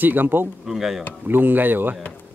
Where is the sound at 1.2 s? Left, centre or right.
Right.